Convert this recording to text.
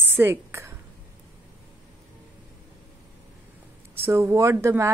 Sick. So what the map